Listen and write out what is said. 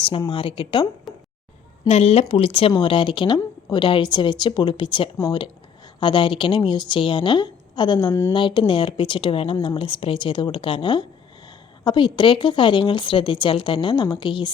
പ്രശ്നം മാറിക്കിട്ടും. നല്ല പുളിച്ച മോരായിരിക്കണം. ഒരാഴ്ച വെച്ച് പുളിപ്പിച്ച മോര് അതായിരിക്കണം യൂസ് ചെയ്യാൻ. അത് നന്നായിട്ട് നേർപ്പിച്ചിട്ട് വേണം നമ്മൾ സ്പ്രേ ചെയ്ത് കൊടുക്കാൻ. അപ്പോൾ ഇത്രയൊക്കെ കാര്യങ്ങൾ ശ്രദ്ധിച്ചാൽ തന്നെ നമുക്ക് ഈ